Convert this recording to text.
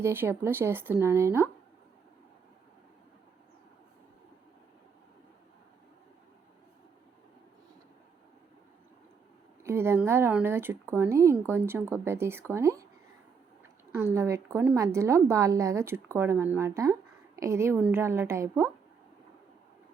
ఇదే షేప్లో చేస్తున్నాను నేను. ఈ విధంగా రౌండ్గా చుట్టుకొని ఇంకొంచెం కొబ్బరి తీసుకొని అందులో పెట్టుకొని మధ్యలో బాల్ లాగా చుట్టుకోవడం అనమాట. ఇది ఉండ్రాళ్ళ టైపు.